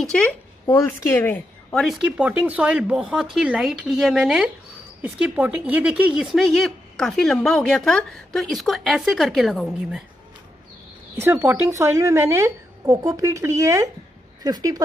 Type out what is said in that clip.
नीचे होल्स किए हुए हैं। और इसकी पॉटिंग सॉइल बहुत ही लाइट ली है मैंने। इसकी पॉटिंग ये देखिए, इसमें ये काफ़ी लंबा हो गया था तो इसको ऐसे करके लगाऊंगी मैं। इसमें पॉटिंग सॉइल में मैंने कोकोपीट ली है 50।